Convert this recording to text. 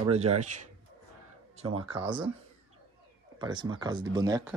Obra de arte, que é uma casa, parece uma casa de boneca.